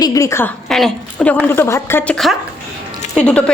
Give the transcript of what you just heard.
Degree খা, এনে ও যখন দুটো ভাত খাচ্ছে খাক, তুই দুটো।